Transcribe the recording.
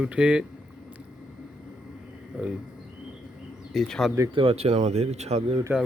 উঠে এই ছাদ দেখতে পাচ্ছেন আমাদের, ছাদে উঠে।